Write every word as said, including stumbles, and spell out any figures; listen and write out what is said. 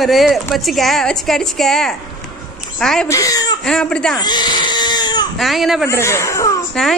ஒரு வச்சுக்க வச்சுக்க அடிச்சுக்க. வாயை. ஆ அப்படிதான். நாங்கள் என்ன பண்ணுறது? நான்.